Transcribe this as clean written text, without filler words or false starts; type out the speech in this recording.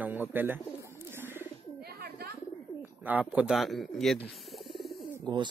आऊँगा पहले आपको ये घोंसला।